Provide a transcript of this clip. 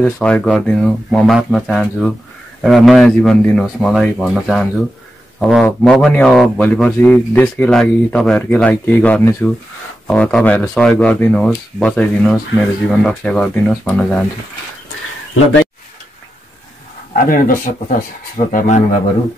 सहयोग गरिदिनु, म बाँच्न चाहन्छु, एउटा नयाँ जीवन दिनुहोस् मलाई भन्न चाहन्छु। अब म पनि अब भोलि पर्सि देशकै लागि तपाईँहरूकै लागि केही गर्नेछु। अब तपाईँहरूले सहयोग गरिदिनुहोस्, बचाइदिनुहोस्, मेरो जीवन रक्षा गरिदिनुहोस् भन्न चाहन्छु। ल दाइ, आदरणीय दर्शक तथा श्रोता महानुभावहरू।